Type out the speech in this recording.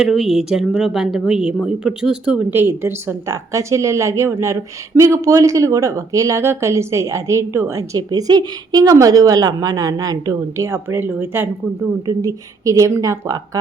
ఏ జన్మలో బంధమో ఏమో, ఇప్పుడు చూస్తూ ఉంటే ఇద్దరు సొంత అక్క చెల్లెలాగే ఉన్నారు. మీకు పోలికలు కూడా ఒకేలాగా కలిసాయి, అదేంటో అని చెప్పేసి ఇంకా మధు వాళ్ళ అమ్మ నాన్న అంటూ ఉంటే అప్పుడే లోహిత అనుకుంటూ ఉంటుంది, ఇదేం నాకు అక్క.